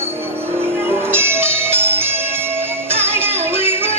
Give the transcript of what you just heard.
கடவுள்.